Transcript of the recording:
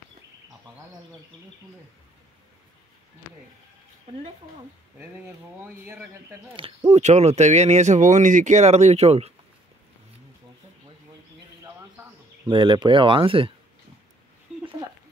Apagarle, Alberto Luis, Prende el fogón. Prenden el fogón y hierran el tercero. Cholo, usted viene y ese fogón ni siquiera ardió, cholo. Entonces, pues, yo quiero ir avanzando. Dele, pues, avance.